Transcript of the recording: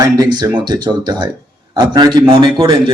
Bindings এর মধ্যে চলতে হয়। আপনারা কি মনে করেন যে